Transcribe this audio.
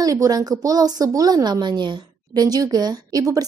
Liburan ke pulau sebulan lamanya. Dan juga, ibu.